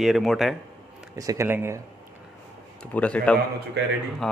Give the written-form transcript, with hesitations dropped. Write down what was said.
ये रिमोट है, इसे खेलेंगे। तो पूरा सेटअप हो चुका है रेडी।